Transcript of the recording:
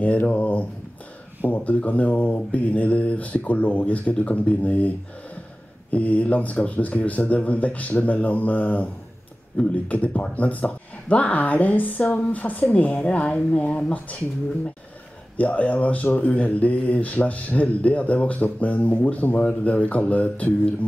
Og på en måte, du kan jo begynne i det psykologiske, du kan begynne i landskapsbeskrivelse. Det veksler mellom ulike departments, da. Hva er det som fasinerer deg med naturen? Ja, jeg var så uheldig slash heldig at jeg vokste opp med en mor som var det vi kaller tur.